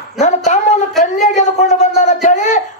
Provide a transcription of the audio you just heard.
ನನ್ನ ತಮ್ಮ ಒಂದು ಕನ್ಯೆ ಗೆದ್ದುಕೊಂಡು ಬಂದಾನ ಅಂತ ಹೇಳಿ.